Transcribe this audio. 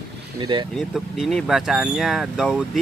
Ini deh. Ini bacaannya Daudi.